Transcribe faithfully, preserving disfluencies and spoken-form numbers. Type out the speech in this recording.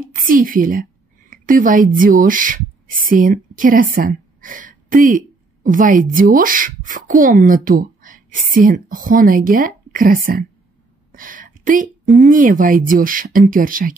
Идти fe'li. Ты войдешь, sen kirasan. Ты войдешь в комнату, sen xonaga kirasan. Ты не войдешь, inkor.